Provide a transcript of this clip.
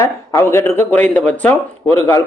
அவங்க கேட்டிருக்க குறைந்தபட்சம் ஒரு கால்.